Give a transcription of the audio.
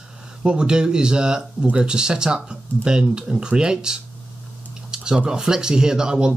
What we'll do is we'll go to Setup, Bend and Create. So I've got a flexi here that I want